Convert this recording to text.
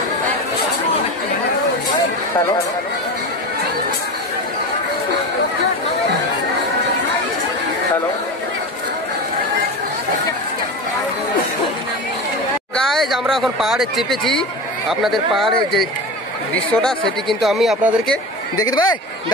Hello hello guys, আমরা এখন পাহাড়ে চেপেছি। আপনাদের পাহাড়ের যে দৃশ্যটা সেটি কিন্তু আমি আপনাদেরকে দেখে দেবো।